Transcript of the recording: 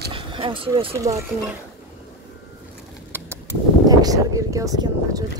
ऐसी वैसी बात नहीं है। टेक्सचर गिर गया उसके अंदर जो था।